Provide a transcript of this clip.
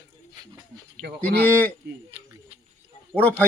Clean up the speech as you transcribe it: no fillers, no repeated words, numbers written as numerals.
Tini oro phai.